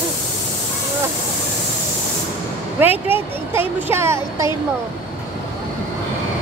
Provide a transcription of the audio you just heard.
Wait, wait. Intayin mo siya. Intayin mo.